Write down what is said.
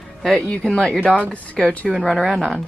that you can let your dogs go to and run around on.